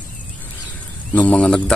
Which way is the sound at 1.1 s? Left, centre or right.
Centre.